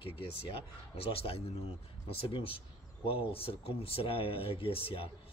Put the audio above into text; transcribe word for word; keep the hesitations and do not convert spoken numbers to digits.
Que a G S A, mas lá está, ainda não, não sabemos qual, como será a G S A.